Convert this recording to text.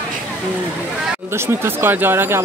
Santosh Mitra square যাওয়ার আগে।